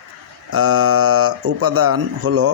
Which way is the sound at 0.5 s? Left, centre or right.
Right.